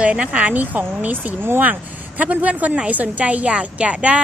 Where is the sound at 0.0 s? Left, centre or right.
Centre.